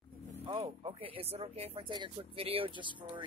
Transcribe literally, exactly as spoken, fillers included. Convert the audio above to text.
Oh, okay. Is it okay if I take a quick video just for